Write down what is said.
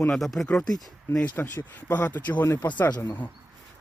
Треба прикрутити, в неї ж там ще багато чого не посадженого.